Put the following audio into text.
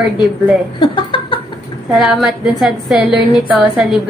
Dible. Salamat dun sa seller nito sa libre.